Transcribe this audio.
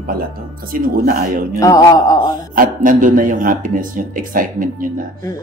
Pala to. Kasi nung una ayaw nyo. Oo. At nandun na yung happiness nyo, excitement nyo na.